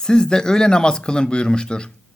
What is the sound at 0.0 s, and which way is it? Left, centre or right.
Speech, centre.